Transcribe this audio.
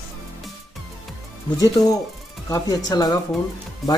मुझे तो काफ़ी अच्छा लगा फ़ोन।